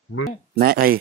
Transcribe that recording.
Nai.